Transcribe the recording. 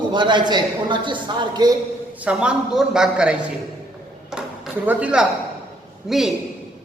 उभा राहायचे आहे. कोणाचे सारखे समान दोन भाग करायचे. सुरुवातीला मी.